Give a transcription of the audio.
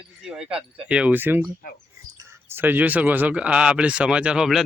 એવું છે એમ કે? તો જોઈ શકો છો કે આ આપણે સમાચાર હોભળ્યા.